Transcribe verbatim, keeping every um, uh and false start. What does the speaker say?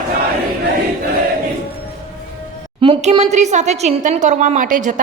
મુખ્યમંત્રી સાથે ચિંતન કરવા માટે જતા.